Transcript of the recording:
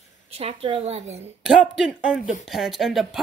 Chapter 11. Captain Underpants and the